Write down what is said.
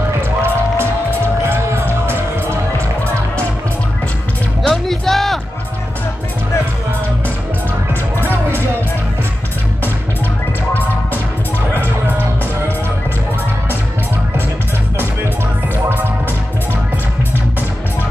Go, Nisa! Here we go.